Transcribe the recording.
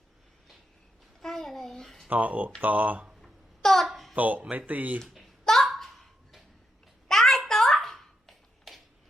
ใต้อะไรอะ ตอโอตอ ตด โตะไม่ตี โต๊ะใต้โต๊ะ